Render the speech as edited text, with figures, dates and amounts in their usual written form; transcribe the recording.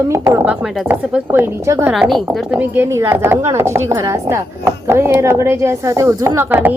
कमी पळोवपाक मेळटा. जर सपोज पयलींच्या घरांनी जर तुमी गेली, राजांगणाची जी घरां आसता थंय हे रगडे जे आसा ते अजून लोकांनी.